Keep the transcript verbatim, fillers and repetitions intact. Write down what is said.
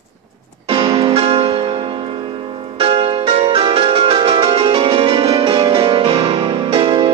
(no speech)